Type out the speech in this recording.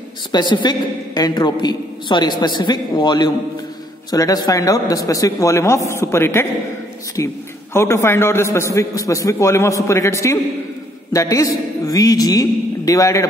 Specific entropy, sorry, specific volume. So let us find out the specific volume of superheated steam. How to find out the specific volume of superheated steam? That is Vg divided